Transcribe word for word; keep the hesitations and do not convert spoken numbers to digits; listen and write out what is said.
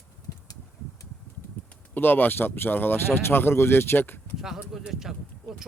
Bu da başlatmış arkadaşlar. Çakır göz erkek. Çakır göz erkek. O.